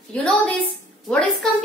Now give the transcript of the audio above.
You know this. What is computer?